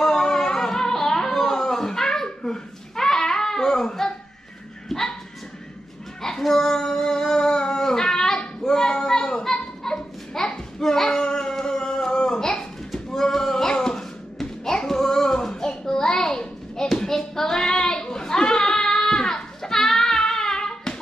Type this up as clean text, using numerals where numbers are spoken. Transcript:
It's away! It's away! Ah! Ah!